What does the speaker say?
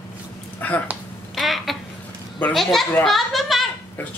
But it's more dry. It's